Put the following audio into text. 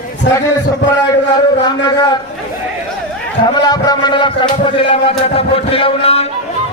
సగిరి సుబ్బరాయుడు గారు, రామ్నగర్, కమలాపురం మండలం, కడప జిల్లా వారి జత పోటీలో ఉన్నాయి.